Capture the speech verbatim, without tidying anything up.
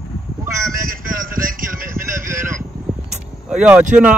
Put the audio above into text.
Why me I get finance and then kill me, me nephew, you know? Yo, Chino.